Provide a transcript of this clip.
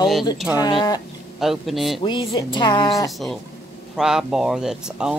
Hold it turn it, open it, squeeze it and then use this little pry bar that's on.